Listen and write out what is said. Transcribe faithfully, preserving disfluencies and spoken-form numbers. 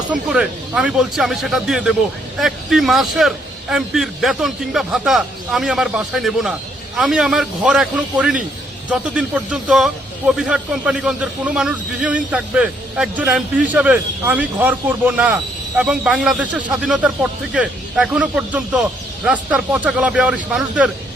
কসম করে আমি বলছি, আমি সেটা দিয়ে দেব। একটি মাসের এমপির বেতন কিংবা ভাতা আমি আমার বাসায় নেব না। আমি আমার ঘর এখনো করিনি। যতদিন পর্যন্ত কবিরহাট কোম্পানিগঞ্জের কোনো মানুষ গৃহহীন থাকবে, একজন এমপি হিসেবে আমি ঘর করব না। এবং বাংলাদেশের স্বাধীনতার পর থেকে এখনো পর্যন্ত রাস্তার পচা গলা বেওয়ারিশ মানুষদের।